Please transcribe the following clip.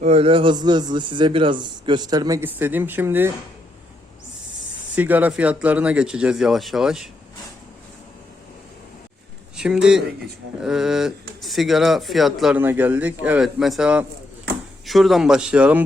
Öyle hızlı hızlı size biraz göstermek istedim. Şimdi sigara fiyatlarına geçeceğiz yavaş yavaş. Şimdi sigara fiyatlarına geldik. Evet, mesela şuradan başlayalım.